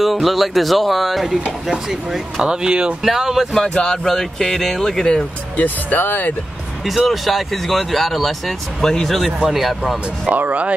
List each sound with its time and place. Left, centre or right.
0.0 s speech: centre
2.5 s speech: centre
3.0 s speech: centre
3.6 s speech: centre
5.6 s speech: left
7.1 s speech: centre
9.5 s speech: centre
10.2 s speech: right